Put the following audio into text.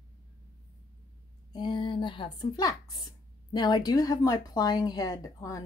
And I have some flax. Now I do have my plying head on.